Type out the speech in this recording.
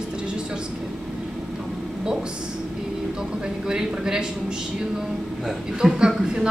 Чисто режиссерские. Там, бокс, и то, как они говорили про горящего мужчину, и то, как финал.